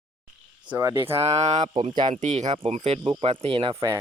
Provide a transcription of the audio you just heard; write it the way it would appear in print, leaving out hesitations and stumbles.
สวัสดีครับ ผมจานตี้ครับ ผม Facebook ปาร์ตี้นาแฟ